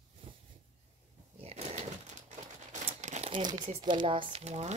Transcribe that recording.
Yan. And this is the last one.